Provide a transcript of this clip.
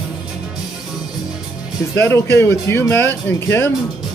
Is that okay with you, Matt and Kim?